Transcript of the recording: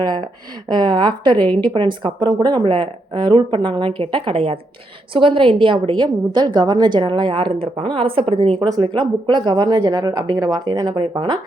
After இண்டிபெண்டன்ஸ்க்கு அப்புறம் கூட நம்மளை ரூல் பண்ணாங்களான்னு கேட்டால் கிடையாது. சுதந்திர இந்தியாவுடைய முதல் கவர்னர் ஜெனரலாக யார் இருந்திருப்பாங்கன்னா, அரச பிரதிநிதி கூட சொல்லிக்கலாம். புக்கில் கவர்னர் ஜெனரல் அப்படிங்கிற வார்த்தையை தான் என்ன பண்ணியிருப்பாங்கன்னா